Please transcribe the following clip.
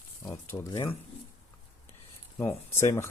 От тут він. Ну, цей механізм.